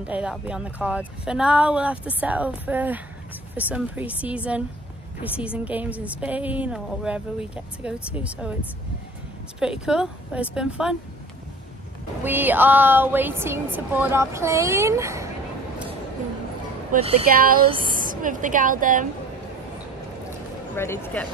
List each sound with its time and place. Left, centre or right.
0.0 s a woman's voice: centre
9.6 s a woman's voice: centre
12.2 s speech: centre
16.9 s a woman's voice: right
17.6 s a sound: centre
18.0 s a woman's voice: right
20.7 s speech: centre